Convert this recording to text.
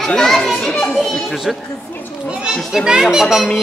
300'ün. Süslemeyi yapmadan.